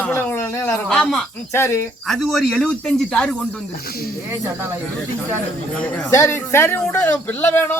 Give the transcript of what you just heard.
நீளம் இருக்கும். ஆமா. சரி. அது ஒரு 75 தாறு கொண்டு வந்துருக்கு. சரி சரி விடு, பிள்ளை வேணும்.